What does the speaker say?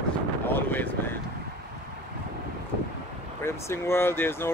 Always, man. Premsingh World, there's no